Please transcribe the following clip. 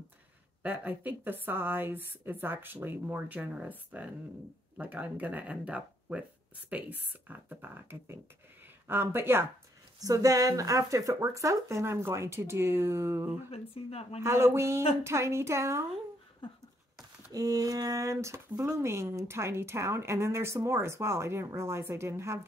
But I think the size is actually more generous than, like, I'm going to end up with space at the back, I think. But yeah, so then after, if it works out, then I'm going to do I haven't seen that one yet. Halloween Tiny Town and Blooming Tiny Town. And then there's some more as well. I didn't realize I didn't have